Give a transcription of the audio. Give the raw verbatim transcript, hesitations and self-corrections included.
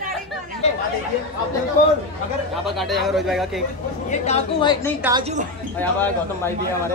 यहाँ पर काटा जाएगा रोहित भाई का केक। ये डाकू भाई नहीं, डाजू भाई। और यहाँ पर गौतम भाई भी है हमारे।